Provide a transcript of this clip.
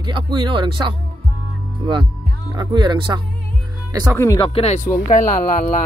Cái ắc quy nó ở đằng sau. Vâng, ắc quy ở đằng sau. Đấy, sau khi mình gập cái này xuống cái là.